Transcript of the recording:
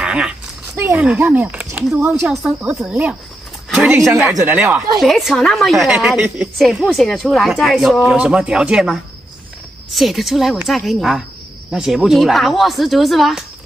啊？对呀，你看没有，前凸后翘，生儿子的料。确定生儿子的料啊？别扯那么远，写不写得出来再说。有什么条件吗？写得出来我再给你。啊，那写不出来。你把握十足是吧？